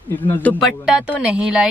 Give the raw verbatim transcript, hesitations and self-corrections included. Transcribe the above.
दुपट्टा तो नहीं लाई।